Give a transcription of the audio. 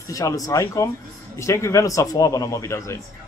Alles reinkommen. Ich denke, wir werden uns davor aber nochmal wiedersehen.